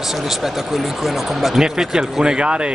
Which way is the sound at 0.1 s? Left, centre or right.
Centre.